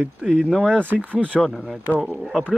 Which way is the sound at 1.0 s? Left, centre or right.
Right.